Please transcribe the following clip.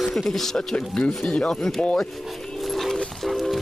He's such a goofy young boy.